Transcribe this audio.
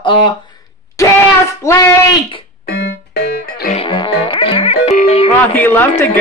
A gas leak! Well, he loved to